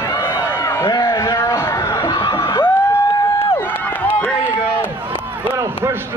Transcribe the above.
Yeah, they're all. There you go. Little push.